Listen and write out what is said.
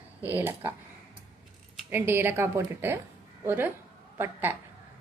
ஏலக்காய், 2 ஏலக்காய் போட்டுட்டு ஒரு பட்டை.